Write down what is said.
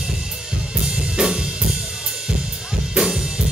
(no speech)